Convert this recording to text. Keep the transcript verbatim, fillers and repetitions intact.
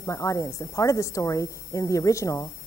My audience. And part of the story in the original.